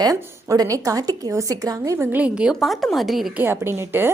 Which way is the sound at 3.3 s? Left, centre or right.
Right.